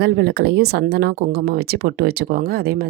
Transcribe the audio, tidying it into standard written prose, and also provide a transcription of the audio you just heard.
அகல் விளக்குலையும் சந்தனம் குங்குமம் வச்சு பொட்டு வச்சுக்கோங்க. அதே மாதிரி.